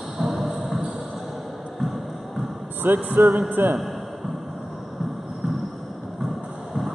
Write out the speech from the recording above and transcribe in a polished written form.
6 serving 10.